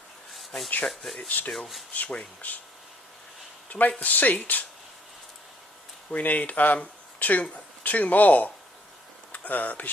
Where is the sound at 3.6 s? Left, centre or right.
Left.